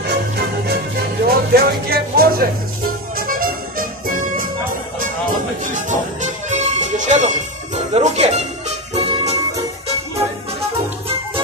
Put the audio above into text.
Idemo, devojke, može. Još jednom, za ruke.